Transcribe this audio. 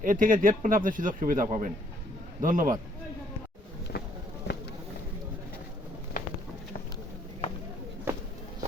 এ থেকে জেড পর্যন্ত আপনি সুযোগ সুবিধা পাবেন। ধন্যবাদ।